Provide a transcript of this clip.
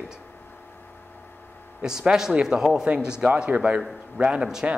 Especially if the whole thing just got here by random chance.